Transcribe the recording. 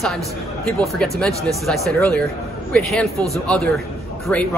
Sometimes people forget to mention this, as I said earlier, we had handfuls of other great